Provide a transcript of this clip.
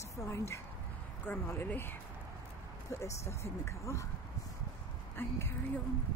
To find Grandma Lily, put this stuff in the car and carry on.